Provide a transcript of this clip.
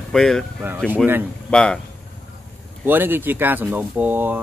ពេលជាមួយបាទ ព្រោះនេះគឺជាការសំណូមពរ។